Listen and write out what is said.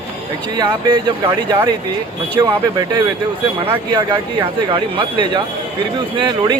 Actually यहाँ पे जब गाड़ी जा रही थी, बच्चे वहाँ पे बैठे हुए थे, उसे मना किया गया कि यहाँ से गाड़ी मत ले जा, फिर भी उसने लोडिंग।